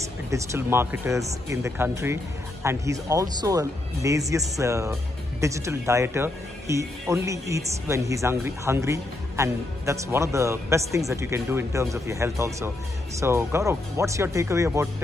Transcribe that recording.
Digital marketers in the country, and he's also a laziest digital dieter. He only eats when he's hungry, and that's one of the best things that you can do in terms of your health also. So Gaurav, what's your takeaway about